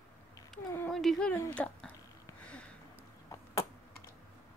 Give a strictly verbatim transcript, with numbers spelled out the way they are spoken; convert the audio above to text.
눈물이 흐른다.